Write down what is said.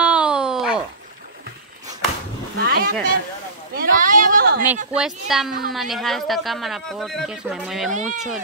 Es que me cuesta manejar esta cámara porque se me mueve mucho.